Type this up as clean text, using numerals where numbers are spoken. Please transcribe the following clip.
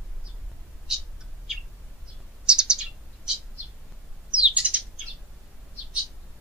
(no speech)